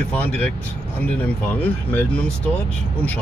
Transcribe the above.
Wir fahren direkt an den Empfang, melden uns dort und schauen.